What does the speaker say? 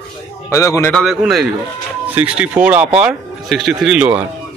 ওই দেখুন, এটা দেখুন, এই 64 আপার, 63 লোয়ার।